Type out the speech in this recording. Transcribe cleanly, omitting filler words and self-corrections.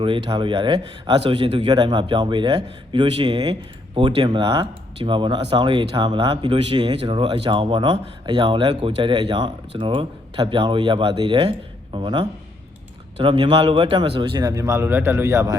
လိုလေးထားလို့ရတယ်အဲဆိုရင်သူရွက်တိုင်းမှာပြောင်းပေးတယ်ပြီးလို့ရှိရင်ဘိုးတင်မလားဒီမှာပေါ့နော်အစောင်းလေးထားမလားပြီးလို့ရှိရင်ကျွန်တော်တို့အရောင်ပေါ့နော်အရောင်လည်းကိုကြိုက်တဲ့အရောင်ကျွန်တော်တို့ထပ်ပြောင်းလို့ရပါသေးတယ်ဟောပေါ့နော်ကျွန်တော်မြန်မာလိုပဲတက်မယ်ဆိုလို့ရှိရင်လည်းမြန်မာလိုလည်းတက်လို့ရပါ။